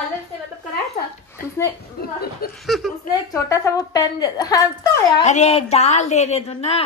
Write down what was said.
Parlour से मतलब कराया था उसने एक छोटा सा वो पेन, हाँ तो यार। अरे डाल दे रहे तो ना।